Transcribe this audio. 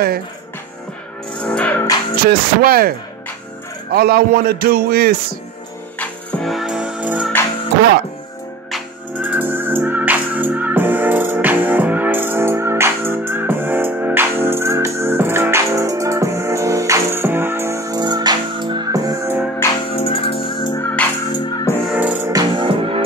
Just swag. All I wanna do is guap.